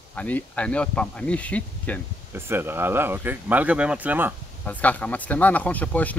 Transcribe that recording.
אני אענה עוד פעם, אני אישית כן. בסדר, הלאה, אוקיי. מה לגבי מצלמה? אז ככה, מצלמה, נכון שפה יש